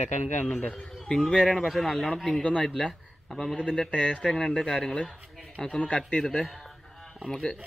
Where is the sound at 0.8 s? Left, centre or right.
Centre.